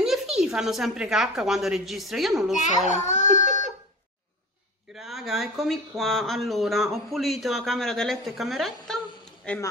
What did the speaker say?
I miei figli fanno sempre cacca quando registro, io non lo so. Raga, eccomi qua. Allora, ho pulito la camera da letto e cameretta. Ma